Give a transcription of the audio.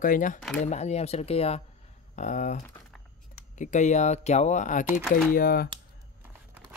Cây nhá, lên mã cho em sẽ là cái cây kéo, cái cây.